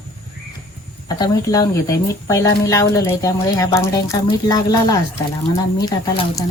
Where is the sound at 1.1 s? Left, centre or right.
Centre.